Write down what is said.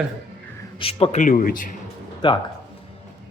Шпаклюють. Так.